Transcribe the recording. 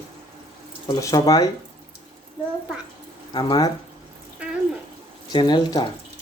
বলো সবাই আমার চ্যানেলটা।